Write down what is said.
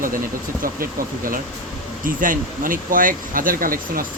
দেন, এটা হচ্ছে chocolate coffee colour design, মানে কয়েক হাজার কালেকশন আসছে।